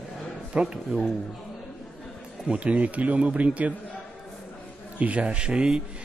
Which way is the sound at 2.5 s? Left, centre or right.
Right.